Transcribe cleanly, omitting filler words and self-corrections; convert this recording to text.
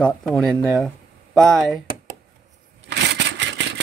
Got thrown in there. Bye.